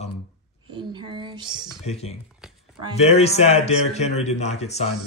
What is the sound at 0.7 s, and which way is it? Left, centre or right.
Speech, centre.